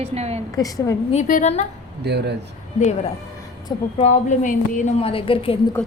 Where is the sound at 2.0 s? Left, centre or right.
Right.